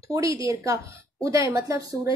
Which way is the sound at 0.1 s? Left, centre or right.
Centre.